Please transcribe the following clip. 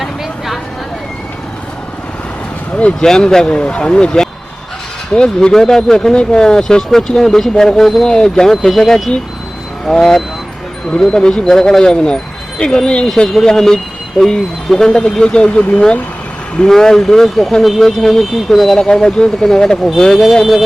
আরে জ্যাম দেখো, সামনে জ্যাম। বেশ, ভিডিওটা তো এখানে শেষ করছি, কারণ বেশি বড় করবো না, জ্যামে ফেসে গেছি, আর ভিডিওটা বেশি বড় করা যাবে না। এখানেই আমি শেষ করি। হামিদ ওই দোকানটাতে গিয়েছে, ওই যে বিমল বিমল ড্রেস, ওখানে গিয়েছে হামিদ কি কেনাকাটা করবার জন্য, তো কেনাকাটা হয়ে যাবে। আমরা।